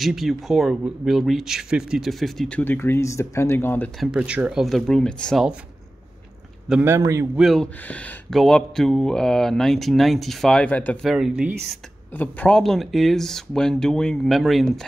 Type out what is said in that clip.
GPU core will reach 50 to 52 degrees depending on the temperature of the room itself. The memory will go up to 1995 at the very least. The problem is when doing memory